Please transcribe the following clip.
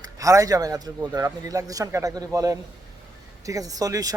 হারাই যাবেন এতটুকু বলতে পারেন। আপনি রিল্যাক্সেশন ক্যাটাগরি বলেন, ঠিক আছে, সলিউশন।